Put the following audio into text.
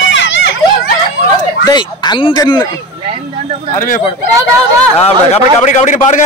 டேய் அங்க அருமையா பாடு. கபடி கபடி கபடின்னு பாடுங்க.